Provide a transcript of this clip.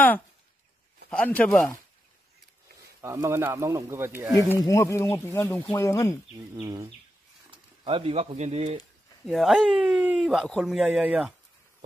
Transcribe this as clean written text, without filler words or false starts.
Anchaba. A·mang na a·mang nonggipa dia. Ia dongkonga, ia dongkonga, binan dongkonga iangan. Biwak kugendi. Ya, ai, wa·kol ya, ya, ya.